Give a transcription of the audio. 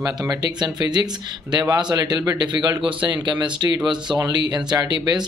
Mathematics and physics, they was a little bit difficult question. In chemistry, it was only NCERT based.